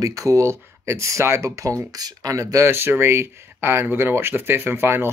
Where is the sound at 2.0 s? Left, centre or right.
Right.